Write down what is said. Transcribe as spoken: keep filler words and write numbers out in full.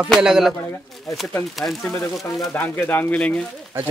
काफी अलग अलग पड़ेगा। ऐसे फैंसी में देखो कंगा धांग के धांग मिलेंगे। अच्छा।